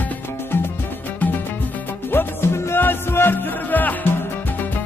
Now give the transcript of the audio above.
وبسم الله سوارة الرباح.